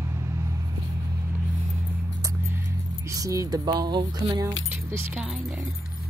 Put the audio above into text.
You see the ball coming out of the sky there?